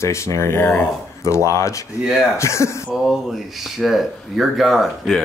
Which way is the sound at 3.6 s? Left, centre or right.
Centre.